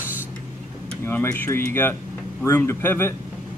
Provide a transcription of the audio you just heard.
You want to make sure you got room to pivot.